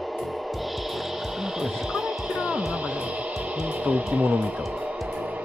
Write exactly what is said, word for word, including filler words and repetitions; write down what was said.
なんか鹿の面なの、なんかじゃほんと置物みたい。